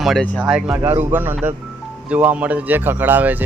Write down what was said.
મળે છે. આ એક નગારું પણ અંદર જોવા મળે છે જે ખખડાવે છે.